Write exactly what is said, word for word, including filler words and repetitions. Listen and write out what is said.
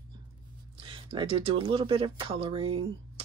And I did do a little bit of coloring.